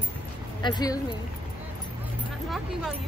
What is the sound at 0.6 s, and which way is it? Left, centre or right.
Speech, centre.